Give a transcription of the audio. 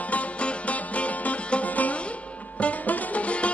(no speech)